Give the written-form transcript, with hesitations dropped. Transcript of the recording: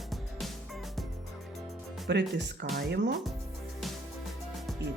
Притискаємо. І